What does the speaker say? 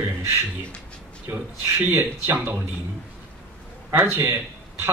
人失业，就失业降到零，而且。